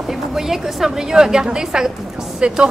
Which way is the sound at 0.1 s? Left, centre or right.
Centre.